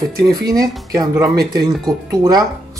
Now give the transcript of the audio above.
Fettine fine che andrò a mettere in cottura.